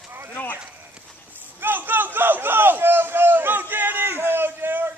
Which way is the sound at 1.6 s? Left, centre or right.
Right.